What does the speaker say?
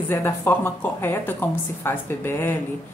Fizer da forma correta como se faz PBL,